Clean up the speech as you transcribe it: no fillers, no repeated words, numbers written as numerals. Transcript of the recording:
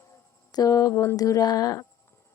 তো বন্ধুরা।